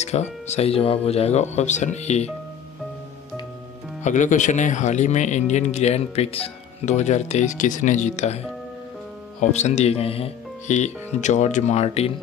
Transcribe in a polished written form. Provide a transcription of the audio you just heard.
इसका सही जवाब हो जाएगा ऑप्शन ए। अगला क्वेश्चन है, हाल ही में Indian grand prix 2023 किसने जीता है? ऑप्शन दिए गए हैं A George Martin,